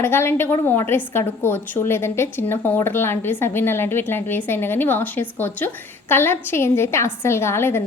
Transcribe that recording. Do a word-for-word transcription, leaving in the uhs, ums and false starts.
కడగాలంటే కూడా వాటర్ వేసి కడుక్కోవచ్చు, లేదంటే చిన్న పౌడర్ లాంటివి, సబీనా లాంటివి ఇట్లాంటివి వేసి అయినా కానీ వాష్ చేసుకోవచ్చు. కలర్ చేంజ్ అయితే అస్సలు కాలేదండి.